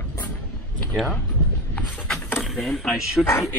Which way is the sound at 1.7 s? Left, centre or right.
Left.